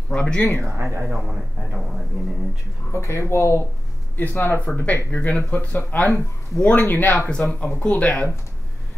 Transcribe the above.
Robbie Jr. No, I don't want to be in an interview. Okay, well, it's not up for debate. You're gonna put some. I'm warning you now because I'm a cool dad.